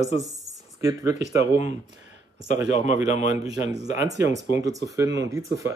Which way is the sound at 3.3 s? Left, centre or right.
Centre.